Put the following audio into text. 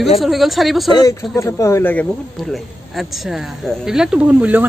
2 বছৰ হৈ গ'ল, 4 বছৰ। এই থোপা থোপা হৈ লাগে, বহুত ফুলে। আচ্ছা, এইবিলাকতো বহুত মূল্যৱান।